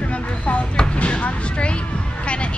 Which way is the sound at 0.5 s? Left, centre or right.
Left.